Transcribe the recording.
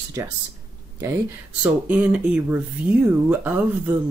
Suggests. Okay, so in a review of the